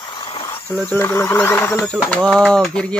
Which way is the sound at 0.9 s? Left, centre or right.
Left.